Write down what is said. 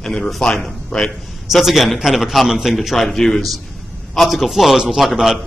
and then refine them, right? So that's, again, kind of a common thing to try to do is optical flow, as we'll talk about,